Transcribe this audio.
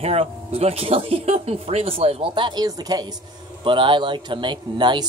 Hero who's going to kill you and free the slaves. Well, that is the case, but I like to make nice.